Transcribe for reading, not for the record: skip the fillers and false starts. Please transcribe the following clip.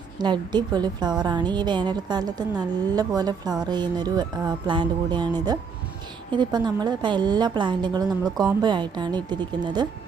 നല്ല അടിപൊളി ഫ്ലവറാണ്. ഈ വേനൽക്കാലത്ത് നല്ലപോലെ ഫ്ലവർ ചെയ്യുന്നൊരു പ്ലാന്റ് കൂടിയാണിത്. ഇതിപ്പോൾ നമ്മൾ എല്ലാ പ്ലാന്റുകളും നമ്മൾ കോംബോ ആയിട്ടാണ് ഇട്ടിരിക്കുന്നത്.